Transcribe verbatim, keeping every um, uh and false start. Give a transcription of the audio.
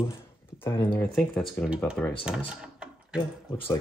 Put that in there. I think that's gonna be about the right size. Yeah, looks like.